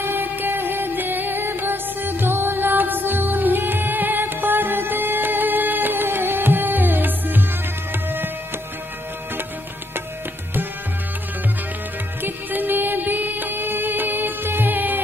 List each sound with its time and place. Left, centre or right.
0.0 s music: right
12.2 s music: right